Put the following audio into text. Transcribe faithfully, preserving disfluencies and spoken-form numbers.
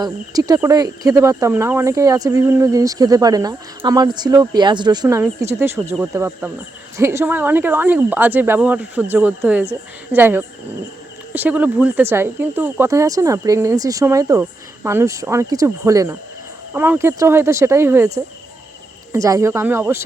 ঠিকঠাক করে খেতে পারতাম না। অনেকেই আছে বিভিন্ন জিনিস খেতে পারে না। আমার ছিল পেঁয়াজ রসুন, আমি কিছুতেই সহ্য করতে পারতাম না। সেই সময় অনেকের অনেক বাজে ব্যবহার সহ্য করতে হয়েছে। যাই হোক, সেগুলো ভুলতে চাই, কিন্তু কথায় আছে না, প্রেগনেন্সির সময় তো মানুষ অনেক কিছু ভোলে না। আমার ক্ষেত্রেও হয়তো সেটাই হয়েছে। যাই হোক, আমি অবশ্যই।